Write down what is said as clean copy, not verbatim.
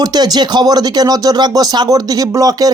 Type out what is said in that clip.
মুহূর্তে যে খবর দিকে নজর রাখবো, সাগরদিঘি ব্লকের।